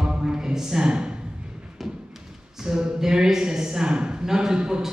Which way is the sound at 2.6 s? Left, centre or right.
Centre.